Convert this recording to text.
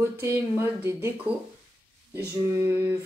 Beauté, mode et déco. Je